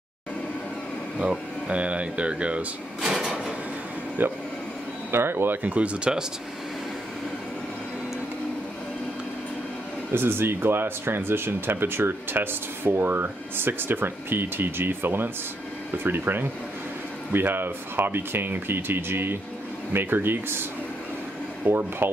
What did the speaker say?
Oh, and I think there it goes. Yep. All right, well, that concludes the test. This is the glass transition temperature test for 6 different PETG filaments for 3D printing. We have Hobby King PETG, MakerGeeks, Orb